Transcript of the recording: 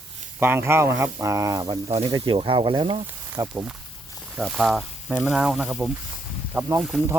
ฟางข้าวนะครับ วันตอนนี้ก็เกี่ยวข้าวกันแล้วเนาะครับผม ก็พาแม่มะนาวนะครับ ผม กับน้องถุงท